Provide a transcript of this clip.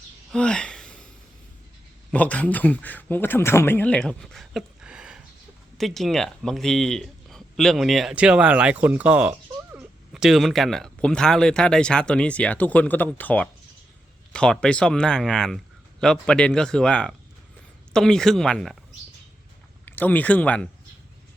เฮ้ย บอกตามตรงผมก็ทำไปงั้นแหละครับ ที่จริงอ่ะ บางทีเรื่องวันนี้เชื่อว่าหลายคนก็ เจอเหมือนกันอ่ะ ผมท้าเลยถ้าไดชาร์จตัวนี้เสีย ทุกคนก็ต้องถอดไปซ่อมหน้างาน แล้วประเด็นก็คือว่า ต้องมีครึ่งวันอ่ะ ต้องมีครึ่งวัน